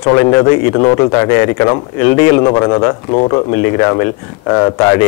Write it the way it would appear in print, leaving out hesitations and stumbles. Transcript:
കൊളസ്ട്രോളിൻ്റേത് 200-ൽ താഴെയായിരിക്കണം. LDL എന്ന് പറയുന്നത് 100 മില്ലിഗ്രാമിൽ താഴെ.